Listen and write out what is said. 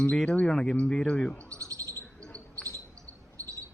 ഗംഭീര വ്യൂ ആണ്, ഗംഭീര വ്യൂ.